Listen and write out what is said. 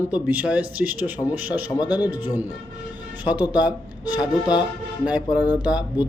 বিষয়ে সৃষ্ট সমস্যার সমাধানের জন্য সততা, সাধুতা, ন্যায়পরায়ণতা,